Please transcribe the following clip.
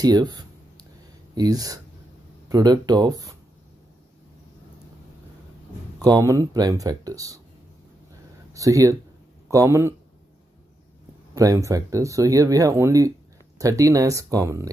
HCF is product of common prime factors. So here common prime factors. So here we have only 13 as common.